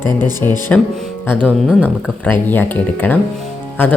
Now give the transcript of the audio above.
അതിന്റെ ശേഷം അതൊന്ന് നമുക്ക് ഫ്രൈ ആക്കി എടുക്കണം. അത്.